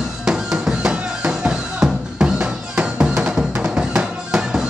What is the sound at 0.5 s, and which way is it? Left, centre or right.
Music, centre.